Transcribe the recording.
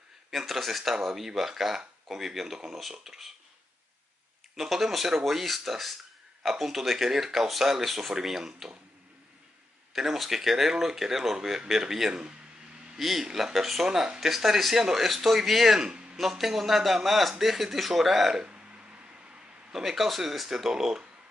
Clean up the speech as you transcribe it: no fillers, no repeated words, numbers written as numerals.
mientras estaba viva acá conviviendo con nosotros. No podemos ser egoístas a punto de querer causarle sufrimiento. Tenemos que quererlo y quererlo ver bien. Y la persona te está diciendo: estoy bien, no tengo nada más, deje de llorar. No me causes este dolor.